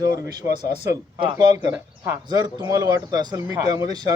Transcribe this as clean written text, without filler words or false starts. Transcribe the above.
विश्वास असेल तर कॉल करा. जर तुम्हाला वाटत असेल मी त्यामध्ये.